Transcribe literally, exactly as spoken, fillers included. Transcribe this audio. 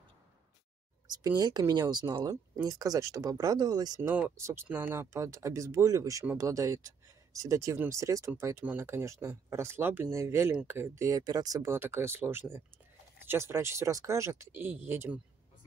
Спаниелька меня узнала. Не сказать, чтобы обрадовалась, но, собственно, она под обезболивающим обладает седативным средством, поэтому она, конечно, расслабленная, вяленькая, да и операция была такая сложная. Сейчас врач все расскажет, и едем.